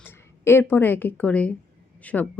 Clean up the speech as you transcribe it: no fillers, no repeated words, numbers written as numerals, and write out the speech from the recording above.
এরপর এক এক করে সব।